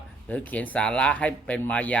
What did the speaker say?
หรือเขียนสาระให้เป็นมายา